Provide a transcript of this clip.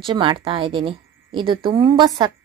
ಮಾಡ್ತಾ ಇದ್ದೀನಿ. ಇದು ತುಂಬ.